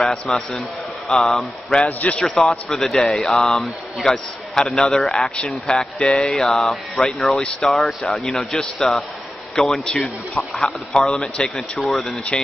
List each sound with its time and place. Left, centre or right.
0.0 s speech: centre
1.9 s a man's voice: left
2.2 s a man's voice: centre
5.3 s a man's voice: left
11.8 s speech: centre